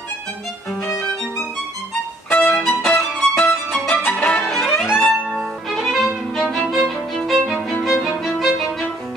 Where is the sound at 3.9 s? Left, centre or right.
Left.